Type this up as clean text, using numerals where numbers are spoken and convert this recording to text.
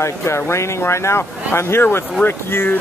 Like raining right now. I'm here with Rick Yood.